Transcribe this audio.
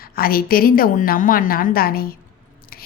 அதை தெரிந்த உன் அம்மா நான் தானே.